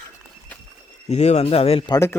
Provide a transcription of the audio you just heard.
இது வந்து அவையில் படுக்கிற.